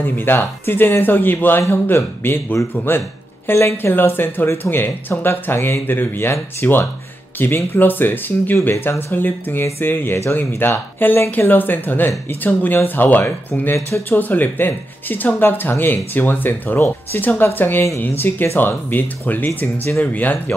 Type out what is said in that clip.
입니다. 티젠에서 기부한 현금 및 물품은 헬렌 켈러 센터를 통해 청각장애인들을 위한 지원, 기빙 플러스 신규 매장 설립 등에 쓰일 예정입니다. 헬렌 켈러 센터는 2009년 4월 국내 최초 설립된 시청각 장애인 지원센터로 시청각 장애인 인식 개선 및 권리 증진을 위한